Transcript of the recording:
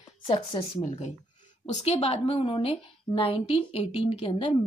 Success मिल गई। उसके बाद में उन्होंने 1918 के अंदर।